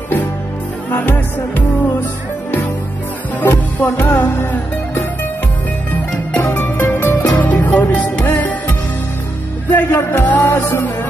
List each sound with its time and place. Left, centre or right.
0.9 s music: left
3.3 s music: left
6.3 s music: left
7.2 s music: centre
9.7 s music: left